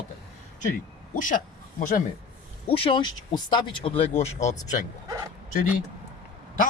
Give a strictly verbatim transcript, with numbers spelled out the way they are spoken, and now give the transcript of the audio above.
Czyli usia- możemy usiąść, ustawić odległość od sprzęgła. Czyli ta